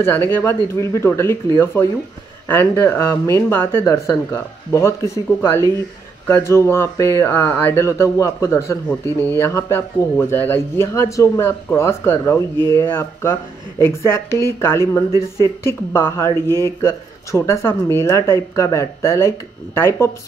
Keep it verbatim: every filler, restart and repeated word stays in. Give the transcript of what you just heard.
जाने के बाद it will be totally clear for you. And main बात है दर्शन का। बहुत किसी को काली का जो वहाँ पे आइडल होता है वो आपको दर्शन होती नहीं है, यहाँ पे आपको हो जाएगा। यहाँ जो मैं आप क्रॉस कर रहा हूँ ये है आपका एग्जैक्टली काली मंदिर से ठीक बाहर ये एक छोटा सा मेला टाइप का बैठता है, like type of.